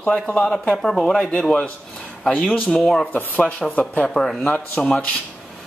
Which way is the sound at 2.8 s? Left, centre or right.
Centre.